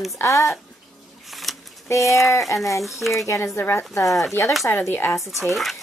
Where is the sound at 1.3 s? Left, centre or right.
Centre.